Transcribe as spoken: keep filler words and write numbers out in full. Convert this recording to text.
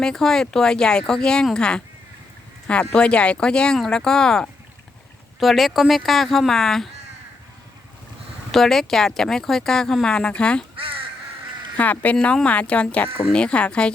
ไม่ค่อยตัวใหญ่ก็แย่งค่ะ ค่ะ ตัวใหญ่ก็แย่งแล้วก็ ตัวเล็กก็ไม่กล้าเข้ามา ตัวเล็กจะจะไม่ค่อยกล้าเข้ามานะคะ ค่ะ เป็นน้องหมาจรจัดกลุ่มนี้ค่ะใคร